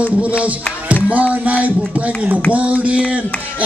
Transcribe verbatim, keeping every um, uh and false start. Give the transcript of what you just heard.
With us tomorrow night, we're bringing the word in.